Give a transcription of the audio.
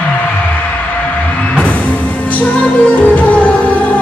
(no speech)